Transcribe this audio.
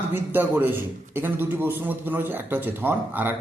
বিদ্যা করেছি। এখানে দুটি বস্তুর মধ্যে তুলনা হয়েছে, একটা হচ্ছে ধন আর।